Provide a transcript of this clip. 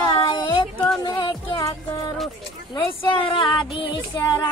आए तो मैं क्या करूं, मैं शराबी शराब।